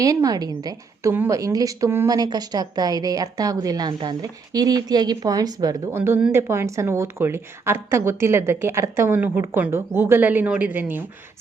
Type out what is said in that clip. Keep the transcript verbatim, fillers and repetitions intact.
ಏನು ಮಾಡಿ ಅಂದರೆ, ತುಂಬ ಇಂಗ್ಲೀಷ್ ತುಂಬಾ ಕಷ್ಟ ಆಗ್ತಾ ಇದೆ, ಅರ್ಥ ಆಗೋದಿಲ್ಲ ಅಂತ ಅಂದರೆ ಈ ರೀತಿಯಾಗಿ ಪಾಯಿಂಟ್ಸ್ ಬರೆದು ಒಂದೊಂದೇ ಪಾಯಿಂಟ್ಸನ್ನು ಓದ್ಕೊಳ್ಳಿ. ಅರ್ಥ ಗೊತ್ತಿಲ್ಲದಕ್ಕೆ ಅರ್ಥವನ್ನು ಹುಡ್ಕೊಂಡು ಗೂಗಲಲ್ಲಿ ನೋಡಿದರೆ ನೀವು.